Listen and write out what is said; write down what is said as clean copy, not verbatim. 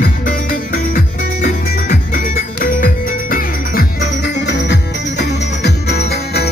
(no speech)